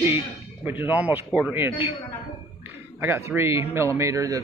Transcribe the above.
Sheet, which is almost quarter inch. I got 3 millimeter.